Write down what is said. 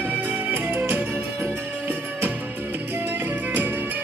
(no speech)